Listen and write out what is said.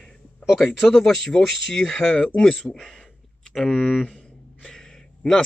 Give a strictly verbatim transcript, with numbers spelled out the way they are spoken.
Ok, co do właściwości umysłu. Na